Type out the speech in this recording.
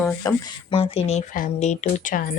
కోసం మా సినీ family 2 channel.